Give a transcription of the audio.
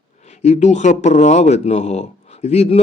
і духа праведного віднови.